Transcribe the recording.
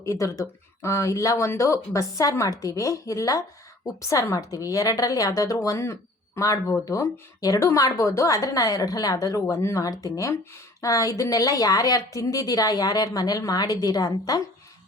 ಇದ್ರದ್ದು. ಇಲ್ಲ ಒಂದು ಬಸ್ಸಾರು ಮಾಡ್ತೀವಿ, ಇಲ್ಲ ಉಪ್ಸಾರು ಮಾಡ್ತೀವಿ. ಎರಡರಲ್ಲಿ ಯಾವುದಾದ್ರೂ ಒಂದು ಮಾಡ್ಬೋದು, ಎರಡೂ ಮಾಡ್ಬೋದು. ಆದರೆ ನಾನು ಎರಡರಲ್ಲಿ ಯಾವುದಾದ್ರೂ ಒಂದು ಮಾಡ್ತೀನಿ. ಇದನ್ನೆಲ್ಲ ಯಾರ್ಯಾರು ತಿಂದಿದ್ದೀರಾ, ಯಾರ್ಯಾರು ಮನೇಲಿ ಮಾಡಿದ್ದೀರಾ ಅಂತ.